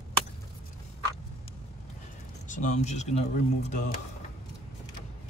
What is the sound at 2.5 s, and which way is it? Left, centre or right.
Speech, left.